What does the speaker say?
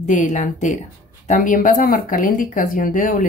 Delantera. También vas a marcar la indicación de doble.